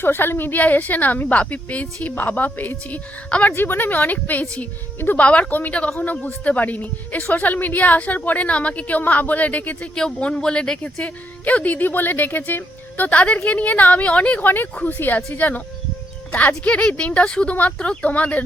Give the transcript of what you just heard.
Social মিডিয়ায় এসে না আমি বাপি পেয়েছি, বাবা পেয়েছি, আমার জীবনে আমি অনেক পেয়েছি, কিন্তু বাবার কমিটা কখনো বুঝতে পারিনি। এই সোশ্যাল মিডিয়া আসার পরে না আমাকে কেউ মা বলে ডেকেছে, কেউ বোন বলে ডেকেছে, কেউ দিদি বলে ডেকেছে। তো তাদেরকে নিয়ে না আমি অনেক অনেক খুশি আছি জানো। তা আজকের এই দিনটা শুধুমাত্র তোমাদের।